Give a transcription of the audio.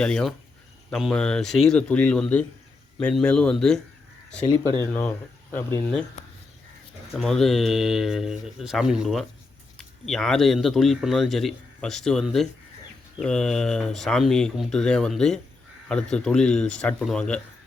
நம்ம செய்கிற தொழில் வந்து மென்மேலும் வந்து செழிப்படையணும் அப்படின்னு நம்ம வந்து சாமி கும்பிடுவோம். யார் எந்த தொழில் பண்ணாலும் சரி, ஃபஸ்ட்டு வந்து சாமி கும்பிட்டு தான் வந்து அடுத்த தொழில் ஸ்டார்ட் பண்ணுவாங்க.